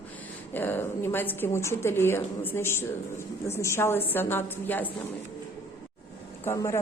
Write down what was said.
Німецькі мучителі знущалися над в'язнями. Камера.